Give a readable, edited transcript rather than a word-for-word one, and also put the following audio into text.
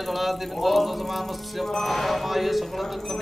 गणाधिपतिमानस्य पूर्णकामाय सकल।